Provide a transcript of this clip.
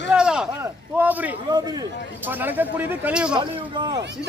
துவாபுரி. இப்ப நடக்கக்கூடியது கலியுகம். கலியுகம். இந்த